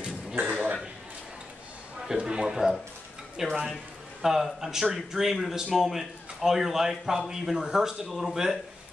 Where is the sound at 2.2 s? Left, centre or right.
Centre.